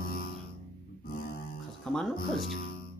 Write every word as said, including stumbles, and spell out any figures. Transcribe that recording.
ከማን ነው? ከዚች።